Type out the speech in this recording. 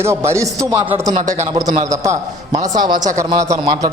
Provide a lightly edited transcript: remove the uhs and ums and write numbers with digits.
ఏదో భరిస్తూ మాట్లాడుతున్నట్టే కనబడుతున్నారు తప్ప మనసా వాచా కర్మణ తను మాట్లాడుతున్నారు.